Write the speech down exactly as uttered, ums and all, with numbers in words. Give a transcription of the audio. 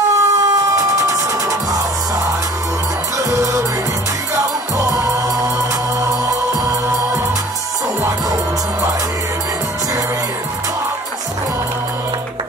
So I'm outside of the club and he think I'm a punk. So I go to my head and Jerry and Pop strong.